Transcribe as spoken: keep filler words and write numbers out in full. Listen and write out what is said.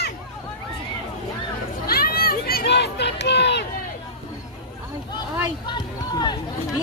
Ay, ay.